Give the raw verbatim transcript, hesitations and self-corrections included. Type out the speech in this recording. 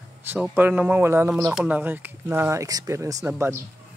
So far naman, wala naman ako na, na experience na bad.